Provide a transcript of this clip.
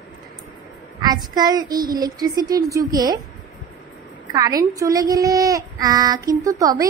আজকাল এই ইলেকট্রিসিটির যুগে কারেন্ট চলে গেলে কিন্তু তবেই।